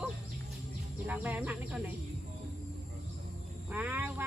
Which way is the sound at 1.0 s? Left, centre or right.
Centre.